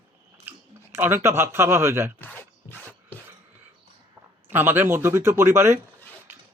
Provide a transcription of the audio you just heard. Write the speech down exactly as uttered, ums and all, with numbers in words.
অনেকটা ভাত খাওয়া হয়ে যায়। আমাদের মধ্যবিত্ত পরিবারে।